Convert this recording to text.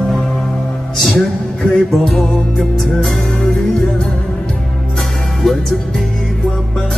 ฉันเคยบอกกับเธอหรือยัง ว่าจะมีความหมาย